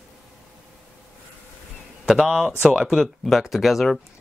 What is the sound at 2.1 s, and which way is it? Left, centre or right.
Speech, centre.